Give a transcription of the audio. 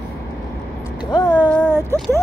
Good. Good.